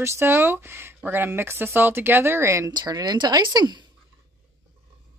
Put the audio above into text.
Or so. We're going to mix this all together and turn it into icing.